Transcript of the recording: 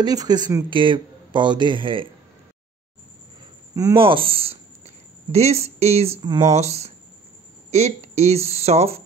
मुख्तलिफ़ किस्म के पौधे हैं। Moss. This is moss. It is soft.